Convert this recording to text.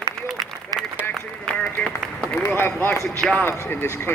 Steel manufactured in America, and we'll have lots of jobs in this country.